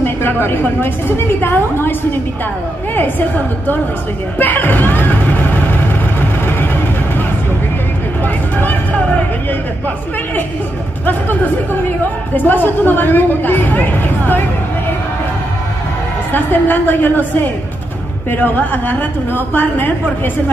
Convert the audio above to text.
Me corrijo, no es ¿Es un invitado? No es un invitado. ¿Qué? Es el conductor de Soy Guerrero. Quería ir despacio. Quería ir despacio. ¿Vas a conducir conmigo? Despacio tú no vas nunca. Estás temblando, yo lo sé. Pero agarra a tu nuevo partner porque es el